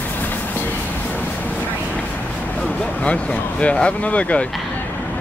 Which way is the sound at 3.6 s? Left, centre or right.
Centre.